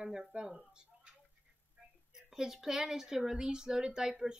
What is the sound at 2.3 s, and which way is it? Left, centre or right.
Speech, centre.